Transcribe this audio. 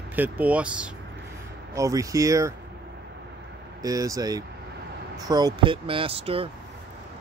Pit Boss. Over here is a Pro Pitmaster.